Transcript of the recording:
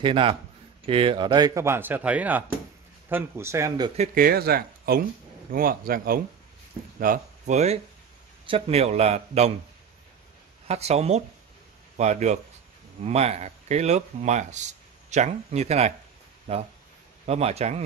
Thế nào? Thì ở đây các bạn sẽ thấy là thân củ sen được thiết kế dạng ống, đúng không ạ? Dạng ống. Đó, với chất liệu là đồng H61 và được mạ cái lớp mạ trắng như thế này. Đó, lớp mạ trắng.